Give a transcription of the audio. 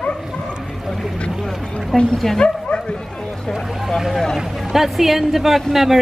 Thank you, Jenny. That's the end of our commemoration.